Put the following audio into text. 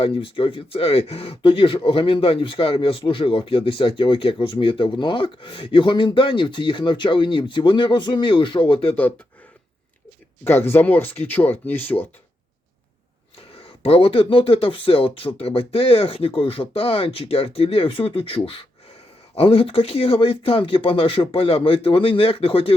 Гомінданівські офіцери. Тоді ж гомінданівська армія служила в 50-ті роки, як розумієте, в НОАК, і гомінданівці, їх навчали німці, вони розуміли, що вот этот, как заморский черт несет. Про вот это, ну, вот это все, от, що треба технікою, що танчики, артилерію, всю эту чушь. А вони говорять, какие, говорит, танки по нашим полям? Вони ніяк не хотіли.